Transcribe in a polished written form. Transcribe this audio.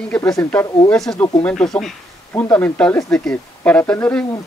Que presentar, o esos documentos son fundamentales de que para tener un